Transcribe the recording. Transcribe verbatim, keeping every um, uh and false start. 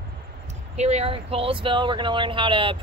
Here we are at Colesville. We're gonna learn how to